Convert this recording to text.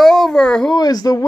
Over. Who is the